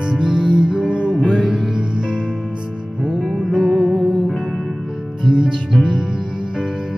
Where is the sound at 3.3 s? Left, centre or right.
Centre.